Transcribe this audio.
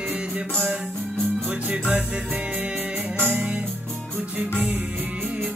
पर कुछ गजलें हैं, कुछ गीत।